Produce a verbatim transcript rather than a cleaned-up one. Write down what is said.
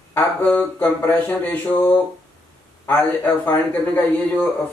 अब compression ratio आज find करने का ये जो।